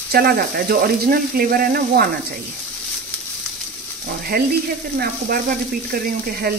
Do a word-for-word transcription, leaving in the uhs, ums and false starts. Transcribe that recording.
चला जाता है। जो ओरिजिनल फ्लेवर है ना वो आना चाहिए। और हेल्दी है, फिर मैं आपको बार बार रिपीट कर रही हूँ कि हेल्दी।